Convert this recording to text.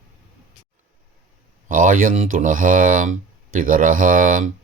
ஆயந்துனஹ பிதரஹ.